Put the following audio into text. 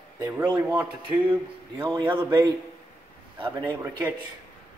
They really want the tube. The only other bait I've been able to catch